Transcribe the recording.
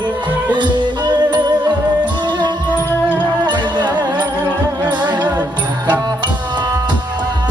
เหลือ ยังไม่เลิกนะครับพี่น้องยังไม่เลิกนะครับ